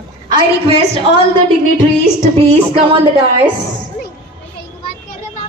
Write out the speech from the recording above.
I request all the dignitaries to please come on the dais.